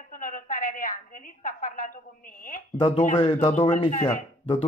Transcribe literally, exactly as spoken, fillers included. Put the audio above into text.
Sono Rosaria De Angelis, ha parlato con me. Da dove, da dove mi chiama? Da dove?